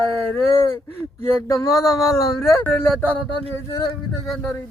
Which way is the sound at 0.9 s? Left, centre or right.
Left.